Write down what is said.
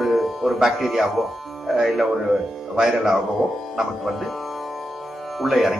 ஒரு பாக்டீரியாவோ இல்லை ஒரு வைரலாகவோ நமக்கு வந்து உள்ள இறங்கி.